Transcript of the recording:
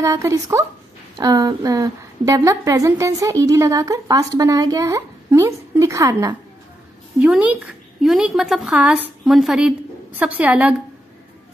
लगाकर इसको develop present tense है, ईडी लगाकर पास्ट बनाया गया है, मीन्स निखारना। यूनिक, यूनिक मतलब खास, मुनफरिद, सबसे अलग।